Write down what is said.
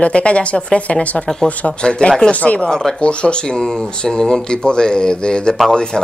Biblioteca ya se ofrecen esos recursos O sea, tiene acceso al recurso sin ningún tipo de pago adicional.